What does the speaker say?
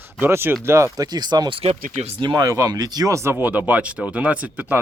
До речі, для таких самих скептиків знімаю вам литьё з завода, бачите, 11-15.